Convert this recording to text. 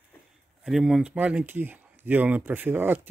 Ремонт маленький, сделана профилактика.